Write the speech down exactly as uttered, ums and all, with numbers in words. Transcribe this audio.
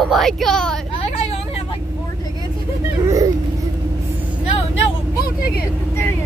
Oh my god. I like how you only have like four tickets. No, no, four tickets. Dang it.